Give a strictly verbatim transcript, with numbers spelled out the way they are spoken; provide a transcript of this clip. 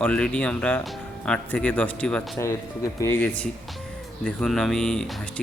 Already আমরা আট থেকে দশটি বাচ্চা এর থেকে পেয়ে গেছি। দেখুন, আমি হাঁসটি।